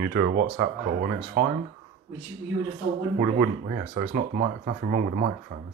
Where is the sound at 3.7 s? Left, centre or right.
Right.